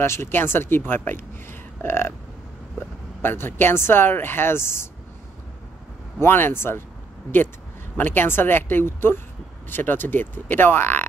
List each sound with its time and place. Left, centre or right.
0.0 s speech: left
3.2 s speech: left
6.1 s speech: left
8.0 s speech: left